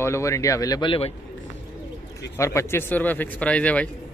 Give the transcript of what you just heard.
All over India available है भाई। और 2500 रुपये फिक्स प्राइस है भाई।